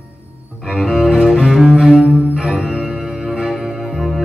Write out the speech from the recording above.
(no speech)